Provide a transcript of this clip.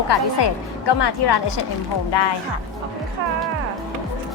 อกาสพิเศษก็มาที่ร้าน H&M Home ได้ค่ะ ขอบคุณค่ะ